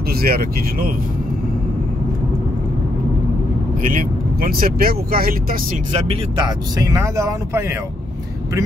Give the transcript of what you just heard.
Do zero aqui de novo. Ele, quando você pega o carro, ele tá assim, desabilitado, sem nada lá no painel.